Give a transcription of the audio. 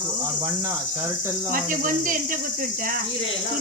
ಆ ಬಣ್ಣ ಶರ್ಟ್ ಎಲ್ಲ. ಮತ್ತೆ ಒಂದು ಎಂತ ಗೊತ್ತುಂಟಾ?